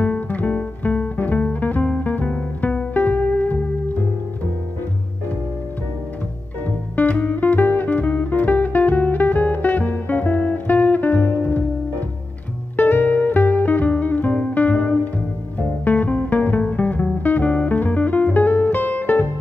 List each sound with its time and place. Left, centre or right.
0.0 s music: left
6.6 s music: left
12.7 s music: left
15.8 s guitar: left
16.7 s music: left